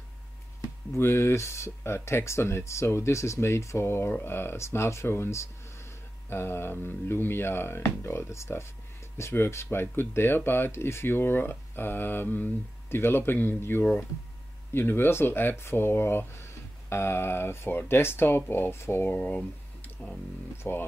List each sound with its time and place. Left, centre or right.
0.9 s speech: left
20.6 s speech: left